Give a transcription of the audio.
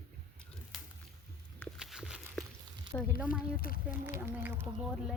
તો hello my YouTube family, અમે લોકો બોર લઈ.